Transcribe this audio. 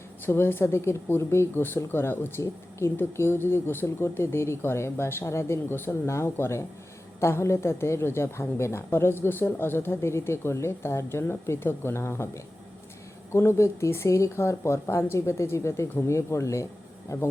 সুবহে সাদেকের পূর্বেই গোসল করা উচিত, কিন্তু কেউ যদি গোসল করতে দেরি করে বা সারাদিন গোসল নাও করে তাহলে তাতে রোজা ভাঙবে না। ফরজ গোসল অযথা দেরিতে করলে তার জন্য পৃথক গুনাহ হবে। কোনো ব্যক্তি সেহরি খাওয়ার পর পান চিবাতে চিবাতে ঘুমিয়ে পড়লে এবং